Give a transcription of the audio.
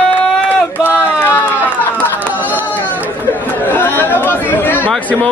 Máximo.